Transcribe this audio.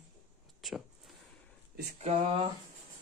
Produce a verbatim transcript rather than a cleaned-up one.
अच्छा, इसका।